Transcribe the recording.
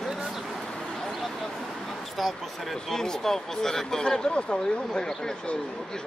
Став посеред дороги. Він став посеред дороги. Посеред дороги стало, його ганяти почали.